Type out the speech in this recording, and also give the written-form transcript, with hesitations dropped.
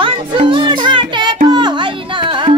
भन्छु ढाँटेको होइन।